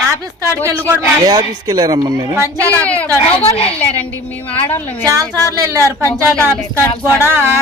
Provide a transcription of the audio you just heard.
Office కాడికి వెళ్ళి కూడా ఏ ఆఫీస్కి వెళ్ళారమ్మా మీరు? పంచాయతీ ఆఫీస్ కాడికి మగోళ్ళు వెళ్ళారండి, మేము ఆడవాళ్ళం. చాలా సార్లు వెళ్ళారు పంచాయతీ ఆఫీస్ కాడికి కూడా.